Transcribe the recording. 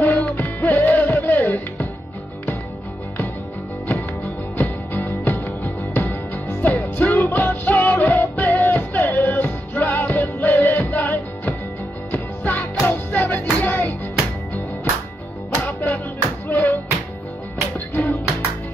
With me. Said too much auto business, driving late at night. Psycho 78. My bathroom is slow. You.